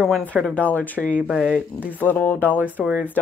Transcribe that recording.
Everyone's heard of Dollar Tree, but these little dollar stores